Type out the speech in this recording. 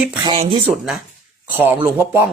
ที่แพงที่สุดนะ ของหลวงพ่อป้อง